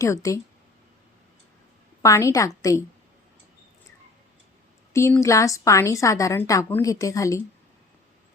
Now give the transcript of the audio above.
ठेवते. पाणी टाकते. 3 ग्लास पाणी साधारण टाकून घेते खाली.